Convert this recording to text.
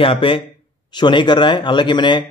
यहाँ पे शो नहीं कर रहा है। हालांकि मैंने